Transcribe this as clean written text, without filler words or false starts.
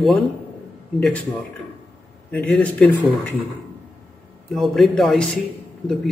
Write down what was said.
1 index mark, and here is pin 14. Now bring the IC to the